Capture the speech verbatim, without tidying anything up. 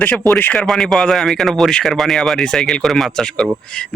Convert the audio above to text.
দেশে পরিষ্কার পানি পাওয়া যায়, আমি কেন পরিষ্কার পানি আবার রিসাইকেল করে মাছ চাষ করব?